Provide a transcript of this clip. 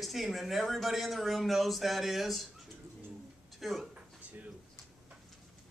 16, and everybody in the room knows that is 2. 2.